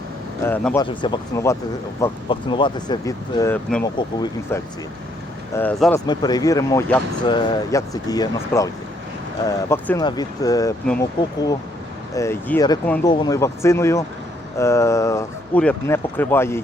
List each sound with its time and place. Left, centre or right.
0.4 s speech: centre
3.9 s speech: centre